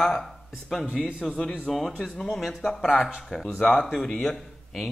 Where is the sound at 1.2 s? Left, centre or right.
Centre.